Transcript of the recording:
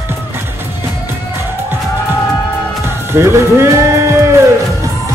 Philippines.